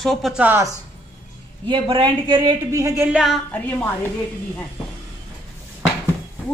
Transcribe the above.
150। ये ब्रांड के रेट भी हैं गेल्या और ये हमारे रेट भी हैं।